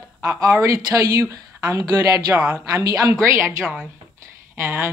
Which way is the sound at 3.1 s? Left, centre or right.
Right.